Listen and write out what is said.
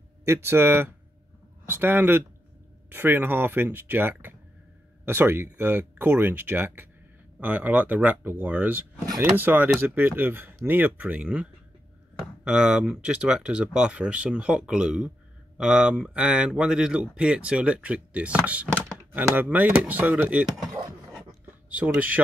It's a standard 3.5 inch jack, quarter inch jack. I like to wrap the wires, and inside is a bit of neoprene, just to act as a buffer, some hot glue, and one of these little piezoelectric discs. And I've made it so that it sort of